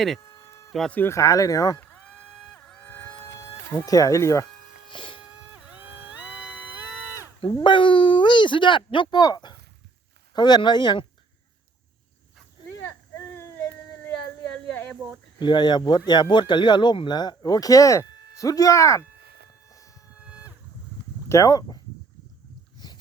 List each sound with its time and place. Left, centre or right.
0.3 s a sound: left
1.0 s speech: left
1.8 s a sound: centre
2.6 s vehicle: centre
3.8 s speech: left
4.9 s a sound: left
5.5 s music: centre
7.4 s speech: left
13.1 s baby cry: left
15.4 s speech: left
19.7 s civil defense siren: left
20.1 s vehicle: centre
21.2 s speech: left